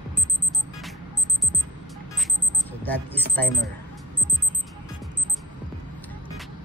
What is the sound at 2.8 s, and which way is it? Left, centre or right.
Speech, centre.